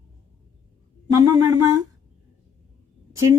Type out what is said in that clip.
Mamma வேணுமா? சின்ன.